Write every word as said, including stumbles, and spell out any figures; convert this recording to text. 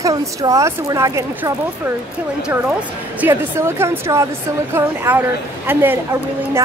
Silicone straw, so we're not getting in trouble for killing turtles. So you have the silicone straw, the silicone outer, and then a really nice